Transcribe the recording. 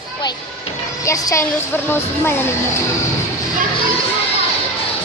Ой, я случайно розвернулася, від мене не видно.